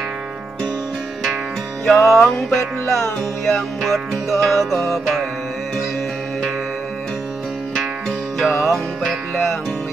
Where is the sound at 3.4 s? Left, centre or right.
Centre.